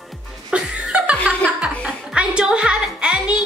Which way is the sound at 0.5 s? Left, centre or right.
Right.